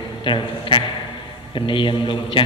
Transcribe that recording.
ត្រូវប្រកាសព្រះនាមលោកម្ចាស់។